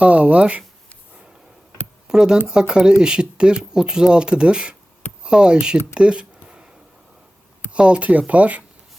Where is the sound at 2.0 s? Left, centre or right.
Centre.